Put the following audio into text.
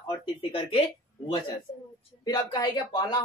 और तीर्थंकर के वचन। फिर आपका है क्या पहला।